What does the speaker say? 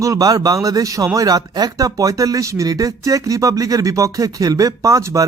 মঙ্গলবার বাংলাদেশ সময় রাত 1টা 45 মিনিটে চেক রিপাবলিকের বিপক্ষে খেলবে পাঁচবার।